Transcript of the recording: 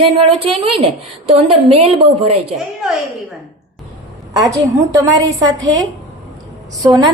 Design વાળો chain હોય ને તો અંદર મેલ બહુ ભરાઈ જાય. Hello everyone. આજે હું તમારી સાથે સોના.